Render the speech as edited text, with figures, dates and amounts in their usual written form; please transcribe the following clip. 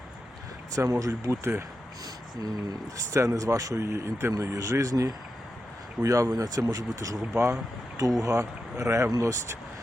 Це можуть бути сцени з вашої інтимної житті, уявлення, це може бути журба, туга, ревність.